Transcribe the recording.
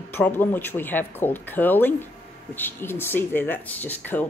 Problem which we have called curling, which you can see there, that's just curled.